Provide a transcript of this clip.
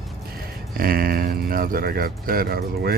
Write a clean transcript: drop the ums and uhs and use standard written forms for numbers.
And now that I got that out of the way,